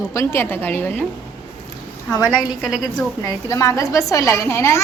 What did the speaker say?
झोपन ती आता गाडीवर ना. हवा लागली का लगेच झोपणार आहे. तिला मागच बसवावं लागेल, है ना?